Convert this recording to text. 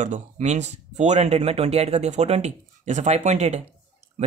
कर दो, मीन्स 400 में 20 ऐड कर दिया, 420, जैसे 5.8 है।